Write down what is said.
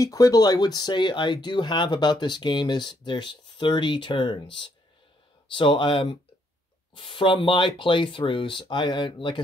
The quibble I would say I do have about this game is there's 30 turns. So from my playthroughs, I like I